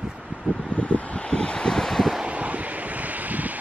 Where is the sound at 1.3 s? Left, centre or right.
Left.